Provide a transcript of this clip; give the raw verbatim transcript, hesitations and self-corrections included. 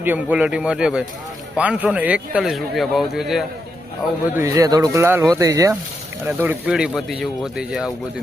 Medium ક્વોલિટીમાં છે ભાઈ, પાંચસો ને એકતાલીસ રૂપિયા ભાવ થયો છે. આવું બધું છે, થોડુંક લાલ હોતી છે અને થોડીક પીળી પત્તી જેવું હોતી છે આવું બધું.